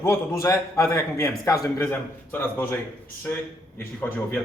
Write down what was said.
Było to duże, ale tak jak mówiłem, z każdym gryzem coraz gorzej. 3, jeśli chodzi o wielkość.